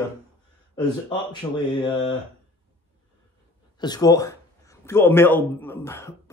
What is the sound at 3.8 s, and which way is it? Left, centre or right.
A man's voice, centre.